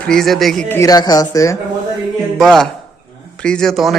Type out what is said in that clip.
ফ্রিজে দেখি কি রাখা আছে। বাহ, ফ্রিজে তো অনেক।